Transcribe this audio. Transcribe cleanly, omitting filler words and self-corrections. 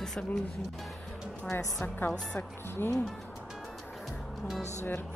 Essa blusinha. Ó, essa calça aqui. Vamos ver.